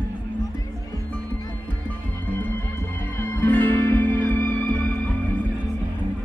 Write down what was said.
(no speech)